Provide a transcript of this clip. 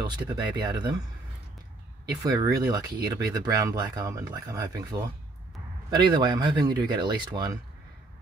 Or stipper baby out of them. If we're really lucky, it'll be the brown black almond like I'm hoping for. But either way, I'm hoping we do get at least one.